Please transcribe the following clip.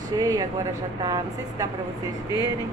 Cheia, agora já tá, não sei se dá pra vocês verem.